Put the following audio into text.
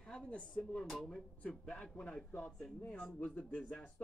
Having a similar moment to back when I thought that Naeon was the disaster.